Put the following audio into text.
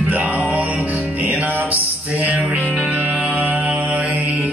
Down in upstaring.